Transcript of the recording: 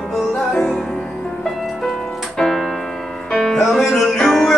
Life. I'm in a new